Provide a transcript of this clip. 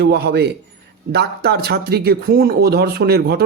হবে। ডাক্তার ছাত্রীকে খুন ও ধর্ষণের ঘটনা।